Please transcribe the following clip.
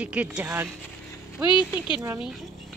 A good dog. What are you thinking, Rummy?